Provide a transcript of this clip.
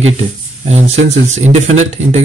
Negative, and since it's indefinite integral.